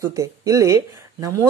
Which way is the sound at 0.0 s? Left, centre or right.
Centre.